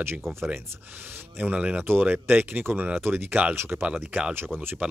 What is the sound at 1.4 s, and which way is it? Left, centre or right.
Speech, right.